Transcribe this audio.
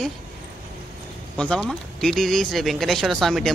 कौन सा मामा? TTD Shri Venkateswara Swamy.